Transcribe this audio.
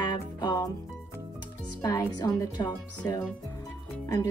Have spikes on the top, so I'm